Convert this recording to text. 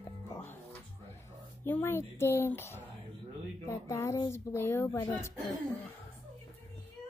Purple. You might think that that is blue, but it's purple.